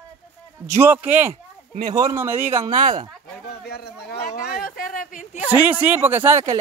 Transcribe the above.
¿Yo qué? Mejor no me digan nada. Sí, sí, porque sabe que le